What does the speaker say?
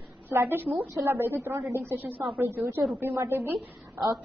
ફ્લેટિશ move છેલ્લા 2થી 3 trading સેશન્સમાં આપણે જોયું છે. રૂપી માટે બી.